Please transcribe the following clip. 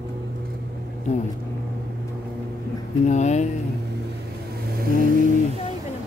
Ih hnoi